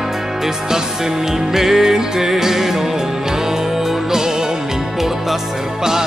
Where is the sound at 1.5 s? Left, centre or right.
Centre.